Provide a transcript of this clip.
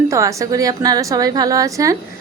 তো আশা করি আপনারা সবাই ভালো আছেন।